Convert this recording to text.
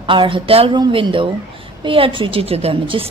Our hotel room window, we are treated to the majestic.